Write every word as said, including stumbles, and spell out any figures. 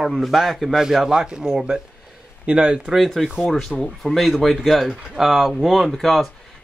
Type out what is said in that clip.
On the back, and maybe I'd like it more, but you know, three and three quarters for me the way to go. Uh, one, because